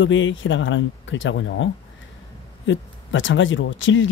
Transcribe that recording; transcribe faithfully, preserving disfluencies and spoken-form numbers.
해당하는 글자군요. 마찬가지로 질기.